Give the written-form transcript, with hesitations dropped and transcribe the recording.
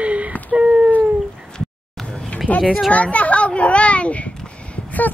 PJ's turn. To help you run. So.